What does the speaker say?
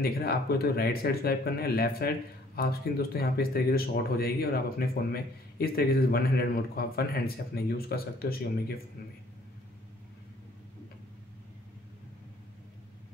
दिख रहा है आपको, तो right side swipe करना है, लेफ्ट साइड आप स्क्रीन दोस्तों यहाँ पे इस तरीके से शॉर्ट हो जाएगी और आप अपने फ़ोन में इस तरीके से one handed mode को आप वन हैंड से अपने यूज़ कर सकते हो Xiaomi के फ़ोन में।